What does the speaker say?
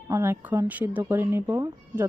অনেকক্ষণ সিদ্ধ করে নিব।